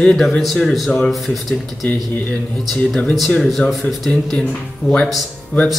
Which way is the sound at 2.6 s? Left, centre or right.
Centre.